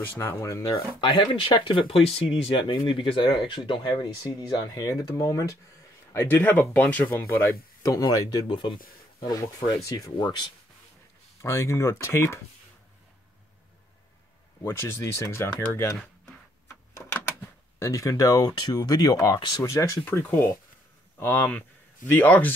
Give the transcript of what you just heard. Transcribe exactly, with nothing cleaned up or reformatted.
There's not one in there. I haven't checked if it plays C Ds yet, mainly because I actually don't have any C Ds on hand at the moment. I did have a bunch of them, but I don't know what I did with them. I gotta look for it, see if it works. Uh, you can go to tape, which is these things down here again. And you can go to video aux, which is actually pretty cool. Um, the aux